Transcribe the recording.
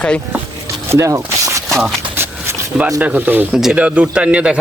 খাই। দেখো, হ্যাঁ, বাদ দেখো তুমি, এটা দুধটা নিয়ে দেখা।